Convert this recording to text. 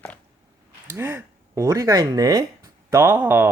오리가 있네. Duck.